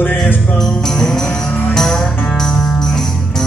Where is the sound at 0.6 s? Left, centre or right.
Centre.